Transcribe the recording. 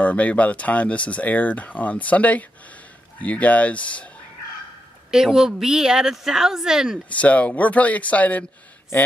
Or maybe by the time this is aired on Sunday, you guys... It will be at 1,000. So we're pretty excited.